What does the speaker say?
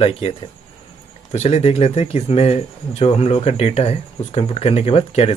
किए थे। तो चलिए देख लेते हैं कि इसमें जो हम लोगों का डेटा है उसको इनपुट करने के बाद क्या।